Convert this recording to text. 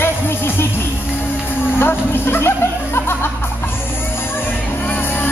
Tres Mississippi. Dos Mississippi.